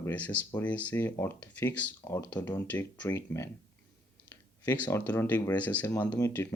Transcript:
Braces পরিয়েছি, fix orthodontic treatment, fix orthodontic ব্রেসেসের মাধ্যমে treatment.